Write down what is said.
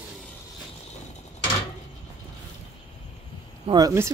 All right, let me see.